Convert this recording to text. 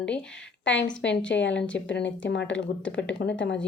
Time spend చేయాలని చెప్పిన నిత్య మాటలు గుర్తుపెట్టుకుని తమ.